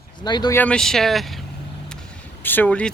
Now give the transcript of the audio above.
Znajdujemy się przy ulicy.